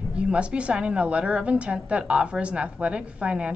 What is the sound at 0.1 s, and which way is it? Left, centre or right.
A woman's voice, right.